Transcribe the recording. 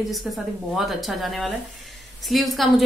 जिसके साथ ये बहुत अच्छा जाने वाला है। स्लीव्स का मुझे